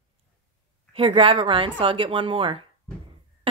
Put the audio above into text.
Here, grab it, Ryan, so I'll get one more.